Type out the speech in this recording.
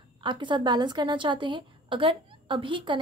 आपके साथ बैलेंस करना चाहते हैं। अगर अभी।